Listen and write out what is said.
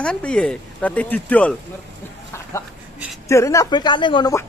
Kan piye? Berarti didol. Jarene ABK-ne ngono, wah.